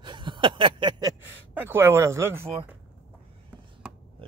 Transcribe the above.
Not quite what I was looking for.